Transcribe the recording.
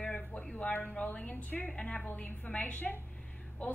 Of what you are enrolling into and have all the information.